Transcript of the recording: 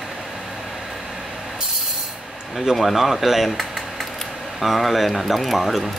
Nói chung là nó là cái len, cái len là đóng mở được.